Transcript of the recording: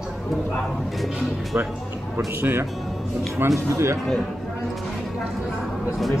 Baik, pedesnya ya, pedes manis gitu ya. Pedes manis.